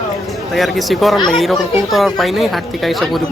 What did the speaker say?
তাই আর কিছু করার নাই, এরকম কবুতর আর পাই নাই, হাট থেকে আইসা পড়ি।